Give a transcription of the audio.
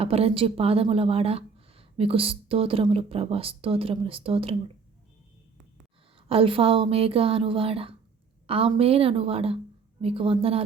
అపరంజి పాదముల వాడా, మీకు స్తోత్రములు ప్రభా, స్తోత్రములు, స్తోత్రములు. అల్ఫా ఒమేగా అనువాడా, ఆమేన్ అనువాడా, మీకు వందనాలు.